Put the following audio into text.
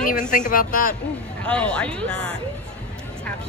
Didn't even think about that. Oh, I did not.